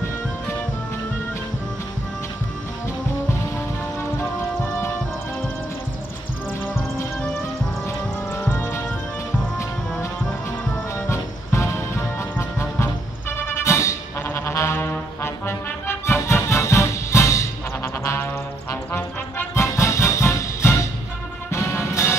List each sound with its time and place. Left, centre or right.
8.4 s music: left
11.1 s music: left
13.4 s brass instrument: left
18.0 s music: left